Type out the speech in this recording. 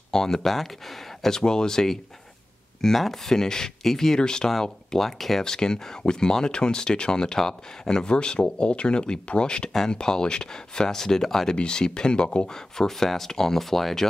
On the back, as well as a matte finish aviator style black calfskin with monotone stitch on the top and a versatile alternately brushed and polished faceted IWC pin buckle for fast on-the-fly adjustment.